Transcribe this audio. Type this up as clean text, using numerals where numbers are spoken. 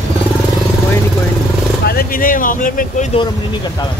कोई नहीं, कोई नहीं। खाने पीने के मामले में कोई दो नंबरी नहीं करता मैं।